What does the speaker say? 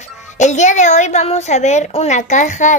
El día de hoy vamos a ver una caja.